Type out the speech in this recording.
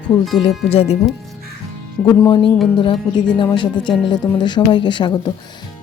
ফুল তুলে পূজা দিব। Good morning বন্ধুরা, প্রতিদিন আমার সাথে চ্যানেলে তোমাদের সবাইকে স্বাগত।